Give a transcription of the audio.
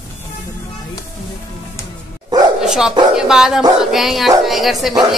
तो शॉपिंग के बाद हम आ गए हैं यहाँ टाइगर से मिलने।